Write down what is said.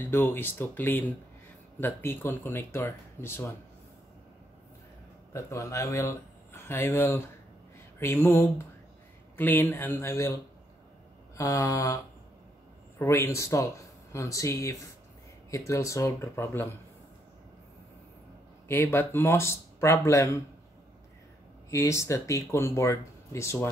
Do is to clean the Tcon connector, this one, that one. I will remove, clean, and I will reinstall and see if it will solve the problem. Okay, but most problem is the Tcon board, this one.